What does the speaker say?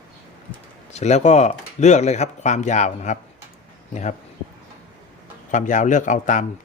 เสร็จแล้วก็เลือกเลยครับความยาวนะครับ นี่ครับ ความยาวเลือกเอาตาม